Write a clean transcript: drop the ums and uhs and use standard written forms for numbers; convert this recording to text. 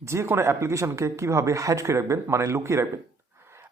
যে কোনো অ্যাপ্লিকেশনকে কীভাবে হাইড করে রাখবেন, মানে লুকিয়ে রাখবেন।